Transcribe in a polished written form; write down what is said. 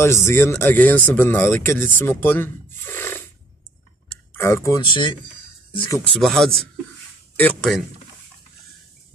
Ẓẓyen agayyu-nsen bnnhar, ɣikad lli tsmuqqulm. Ha kulci zik ukk ṣṣbaḥ-ad iqqin.